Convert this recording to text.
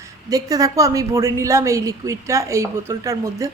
দেখতে থাকো, আমি ভরে নিলাম এই লিকুইডটা এই বোতলটার মধ্যে।